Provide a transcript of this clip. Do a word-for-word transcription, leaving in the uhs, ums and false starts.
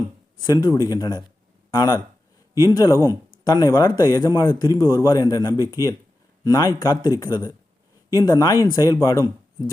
சென்று விடுகின்றனர். ஆனால் இன்றளவும் தன்னை வளர்த்த எஜமானர் திரும்பி வருவார் என்ற நம்பிக்கையில் நாய் காத்திருக்கிறது. இந்த நாயின் செயல்பாடும்.